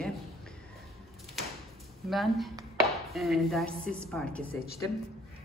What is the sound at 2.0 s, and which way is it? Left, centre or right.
A man's voice, centre.